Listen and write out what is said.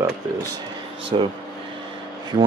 About this. So if you want.